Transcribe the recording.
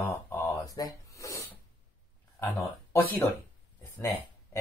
ですね、オシドリですね。